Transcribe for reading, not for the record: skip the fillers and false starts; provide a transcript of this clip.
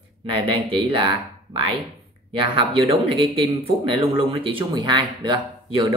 Này đang chỉ là 7. Và học vừa đúng thì cái kim phút này luôn luôn nó chỉ số 12, được không? Vừa.